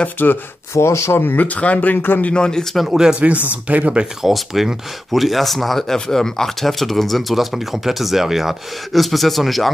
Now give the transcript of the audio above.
Hefte vor schon mit reinbringen können, die neuen X-Men, oder jetzt wenigstens ein Paperback rausbringen, wo die ersten 8 Hefte drin sind, sodass man die komplette Serie hat. Ist bis jetzt noch nicht